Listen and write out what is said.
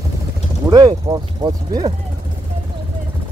Segura aí, pode subir?